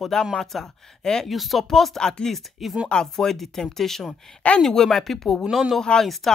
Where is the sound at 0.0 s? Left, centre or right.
Centre.